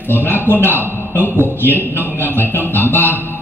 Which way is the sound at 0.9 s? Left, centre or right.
Left.